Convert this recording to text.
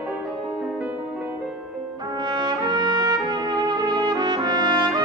(no speech)